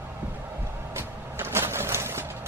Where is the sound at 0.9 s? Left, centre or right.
Right.